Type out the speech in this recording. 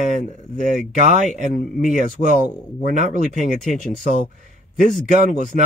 And the guy and me as well were not really paying attention. So this gun was not